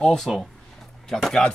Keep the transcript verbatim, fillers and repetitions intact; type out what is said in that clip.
Also, got the God.